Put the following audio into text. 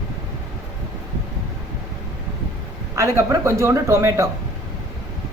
அதுக்கப்புறம் கொஞ்சோண்டு டொமேட்டோ.